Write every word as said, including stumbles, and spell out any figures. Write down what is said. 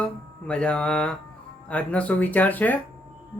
મજામાં. આજનો શું વિચાર છે?